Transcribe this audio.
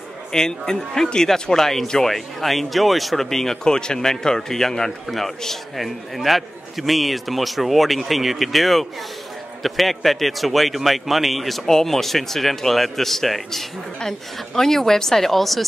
And frankly, that's what I enjoy. I enjoy sort of being a coach and mentor to young entrepreneurs. And that, to me, is the most rewarding thing you could do. The fact that it's a way to make money is almost incidental at this stage. And on your website, it also